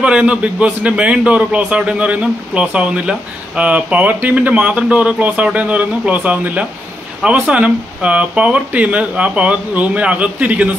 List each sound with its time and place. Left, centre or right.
0.0 s a man's voice: centre